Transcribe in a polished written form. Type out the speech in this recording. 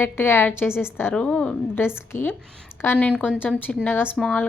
డైరెక్ట్గా యాడ్ చేసేస్తారు డ్రెస్కి. కానీ నేను కొంచెం చిన్నగా స్మాల్.